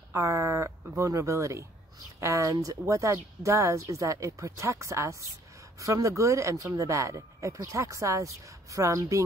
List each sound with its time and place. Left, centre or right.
0.1 s speech: right